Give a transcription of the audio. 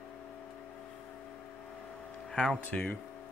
How to.